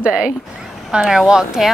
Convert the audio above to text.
Day. On our walk down.